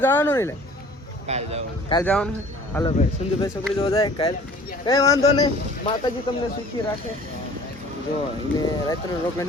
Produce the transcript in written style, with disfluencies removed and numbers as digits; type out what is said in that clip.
જવાનું નહીં લે? કાલ જવાનું. હાલો ભાઈ, સંજુભાઈ છોકરી જોવા જાય કાલ. કઈ વાંધો નહીં, માતાજી તમને સુખી રાખે. જો એને રાત્રે રોકાણ.